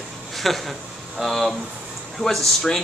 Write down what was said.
Who has a strange